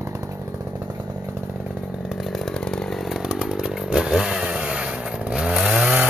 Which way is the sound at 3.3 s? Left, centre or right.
Centre.